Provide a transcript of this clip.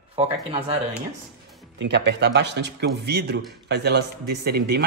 Foca aqui nas aranhas. Tem que apertar bastante porque o vidro faz elas descerem bem mais.